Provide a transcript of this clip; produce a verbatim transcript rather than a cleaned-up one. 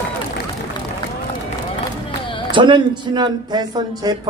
저는 지난 대선 재판